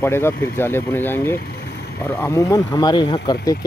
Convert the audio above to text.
पड़ेगा, फिर जाले बुने जाएंगे। और अमूमन हमारे यहाँ करते क्या।